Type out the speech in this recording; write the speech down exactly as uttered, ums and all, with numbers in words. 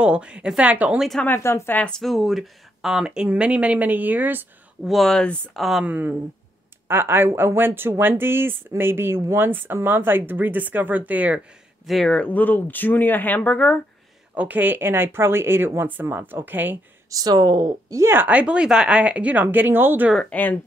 In fact, the only time I've done fast food um, in many, many, many years was um, I, I went to Wendy's maybe once a month. I rediscovered their, their little junior hamburger, okay? And I probably ate it once a month, okay? So, yeah, I believe I, I you know, I'm getting older and